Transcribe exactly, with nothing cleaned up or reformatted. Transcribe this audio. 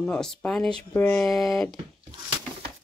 No Spanish bread.